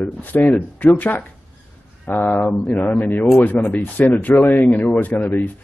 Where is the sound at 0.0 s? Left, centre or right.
Left.